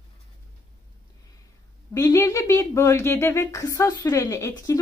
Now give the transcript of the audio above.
Belirli bir bölgede ve kısa süreli etkili